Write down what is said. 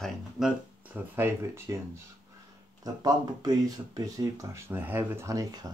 Note for favourite tunes. The bumblebees are busy brushing their hair with honeycomb.